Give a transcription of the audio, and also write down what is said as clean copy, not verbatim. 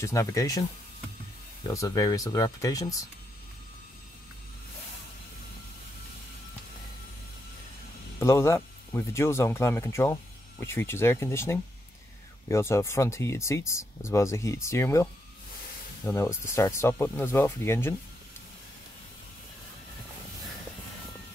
Navigation. We also have various other applications. Below that, we have a dual zone climate control, which features air conditioning. We also have front heated seats, as well as a heated steering wheel. You'll notice the start stop button as well for the engine.